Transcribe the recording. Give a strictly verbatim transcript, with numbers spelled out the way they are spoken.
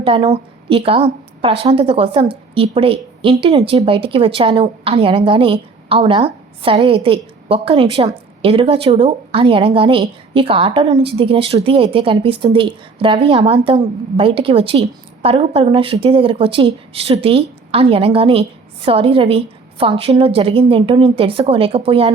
ఉంటాను. ఇక ప్రశాంతత కోసం ఇప్పుడే ఇంటి నుంచి బయటికి వచ్చాను అని అనగానే, అవునా, సరే అయితే ఒక్క నిమిషం ఎదురుగా చూడు అని అనగానే ఇక ఆటోలో నుంచి దిగిన శృతి అయితే కనిపిస్తుంది. రవి అమాంతం బయటికి వచ్చి పరుగు పరుగున శృతి దగ్గరకు వచ్చి శృతి అని అనగానే, సారీ రవి, ఫంక్షన్లో జరిగిందేంటో నేను తెలుసుకోలేకపోయాను.